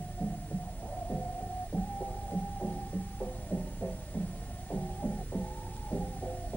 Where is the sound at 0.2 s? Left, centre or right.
Left.